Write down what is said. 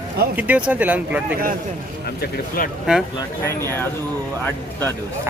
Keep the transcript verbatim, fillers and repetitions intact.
किती दिवस चालतील अजून प्लॉट तिकडे? आमच्याकडे प्लॉट हा? प्लॉट काही नाही, अजून आठ दहा दिवस.